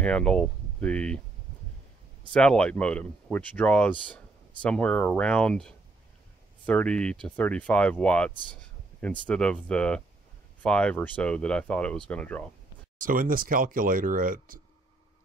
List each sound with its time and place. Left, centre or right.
0.0 s speech: centre
2.3 s speech: centre
13.0 s speech: right